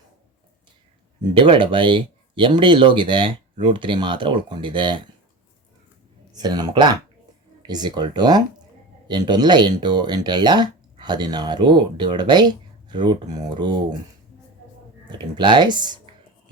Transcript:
Divide by MD ಇಲ್ಲೋಗಿದೆ, root three ಮಾತ್ರ ಉಳ್ಕೊಂಡಿದೆ. ಸರಿನಾ ಮಕ್ಕಳ? Is equal to ಎಂಟು ಒಂದಲ ಎಂಟು, ಎಂಟೆರಡ್ಲ 16 divide by root ಮೂರು. That implies.